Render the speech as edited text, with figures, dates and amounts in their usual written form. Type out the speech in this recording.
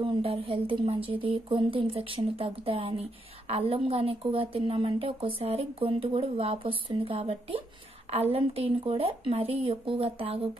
ఉంటారు, హెల్త్కి మంచిది, గొంతు ఇన్ఫెక్షన్ తగ్గుతాయని. అల్లం కానీ ఎక్కువగా తిన్నామంటే ఒక్కోసారి గొంతు కూడా వాపు వస్తుంది కాబట్టి అల్లం టీని కూడా మరీ ఎక్కువగా తాగకపోతే.